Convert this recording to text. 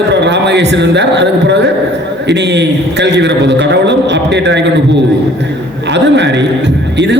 அப்புறம் ராமகேசன் இருந்தார். அதுக்கு பிறகு இனி கல்கி வரப்போகுது. கடவுளும் அப்டேட் ஆகி கொண்டு போகுது. அது மாதிரி இது.